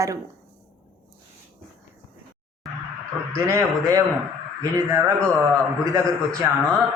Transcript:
ప్రొద్దునే ఉదయం 8:30కు గుడి దగ్గరకు వచ్చాను.